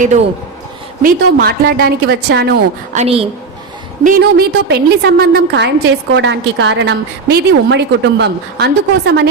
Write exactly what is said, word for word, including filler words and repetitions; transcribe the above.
లేదు, మీతో మాట్లాడడానికి వచ్చాను అని. నేను మీతో పెండ్లి సంబంధం ఖాయం చేసుకోవడానికి కారణం మీది ఉమ్మడి కుటుంబం, అందుకోసమనే.